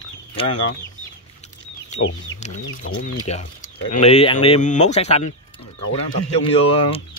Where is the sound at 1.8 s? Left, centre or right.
Left.